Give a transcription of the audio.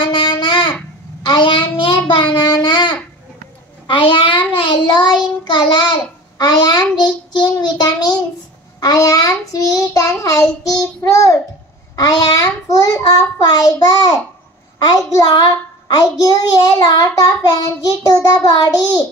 Banana. I am a banana. I am yellow in color. I am rich in vitamins. I am sweet and healthy fruit. I am full of fiber. I give a lot of energy to the body.